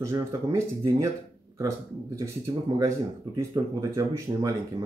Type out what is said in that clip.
Живем в таком месте, где нет как раз этих сетевых магазинов. Тут есть только вот эти обычные маленькие.